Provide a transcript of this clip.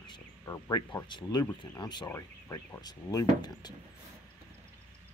Or brake parts lubricant. I'm sorry, brake parts lubricant.